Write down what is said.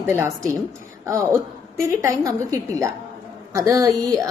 ഇത് ലാസ്റ്റ് ചെയ്യും. ഒത്തിരി ടൈം നമുക്ക് കിട്ടില്ല. അത് ഈ